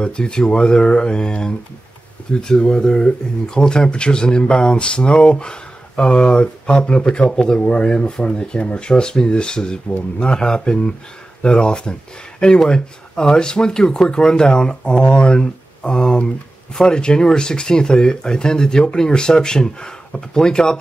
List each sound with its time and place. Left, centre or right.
0.0 s speech: left